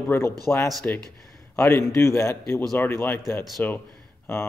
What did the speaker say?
Brittle plastic. I didn't do that. It was already like that. So.